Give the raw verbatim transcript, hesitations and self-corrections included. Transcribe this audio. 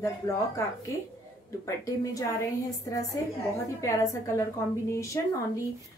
Block आपके दुपट्टे में जा रहे हैं इस तरह से। बहुत ही प्यारा सा colour combination, only.